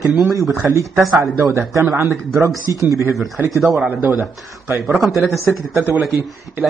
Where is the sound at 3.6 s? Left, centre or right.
Centre.